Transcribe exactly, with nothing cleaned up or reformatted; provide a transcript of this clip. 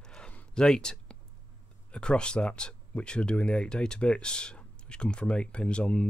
There's eight across that, which are doing the eight data bits, which come from eight pins on.